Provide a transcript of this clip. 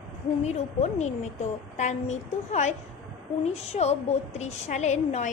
ভূমির উপর নির্মিত। তার মৃত্যু হয় 1932 সালের 9।